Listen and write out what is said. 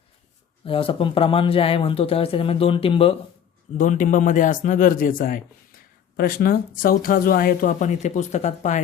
ज्यावेळेस आपण प्रमाण जे आहे म्हणतो, त्यावेळेस त्याच्यामध्ये दोन टिंब, दोन टिंबमध्ये असणं गरजेचं आहे. प्रश्न चौथा जो आहे तो आपण इथे पुस्तकात पाहायचा.